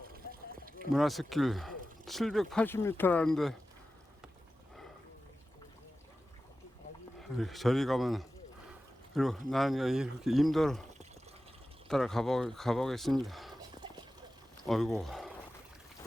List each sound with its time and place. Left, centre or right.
0.1 s a sound: right
0.9 s speech: centre
7.2 s speech: centre
11.9 s speech: centre
14.7 s speech: centre